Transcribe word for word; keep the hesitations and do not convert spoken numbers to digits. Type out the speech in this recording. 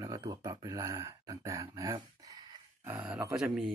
แล้วก็ตัวปรับเวลาต่างๆนะครับ เราก็จะมี